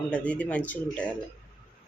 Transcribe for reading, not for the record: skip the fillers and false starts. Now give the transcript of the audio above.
ఉండదు. ఇది మంచిగా ఉంటుంది అలా.